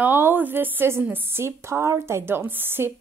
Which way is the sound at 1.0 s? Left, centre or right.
Right.